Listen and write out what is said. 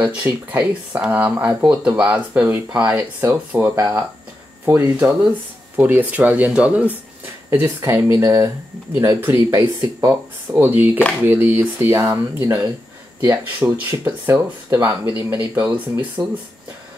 A cheap case. I bought the Raspberry Pi itself for about $40, 40 Australian dollars. It just came in a, you know, pretty basic box. All you get really is the, you know, the actual chip itself. There aren't really many bells and whistles.